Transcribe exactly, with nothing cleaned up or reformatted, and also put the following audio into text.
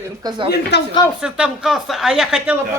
Він казав. Він толкался, толкался, а я хотела.